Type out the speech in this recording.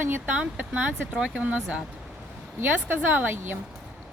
Там 15 років назад. Я сказала їм.